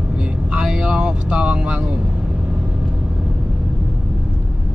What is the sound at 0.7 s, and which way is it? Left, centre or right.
Vehicle, right.